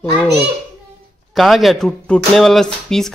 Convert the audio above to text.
ओ कहाँ गया टूटने वाला पीस?